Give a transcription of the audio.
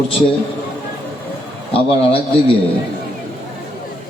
করছে, আবার আরেকদিকে।